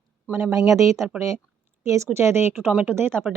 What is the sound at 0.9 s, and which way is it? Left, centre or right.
Speech, centre.